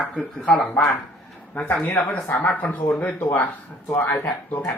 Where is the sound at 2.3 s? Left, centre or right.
Left.